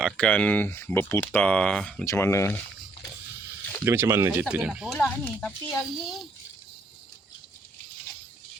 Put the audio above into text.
Akan berputar macam mana? Dia macam mana ceritanya? Saya tak boleh nak tolak ni. Tapi yang ni.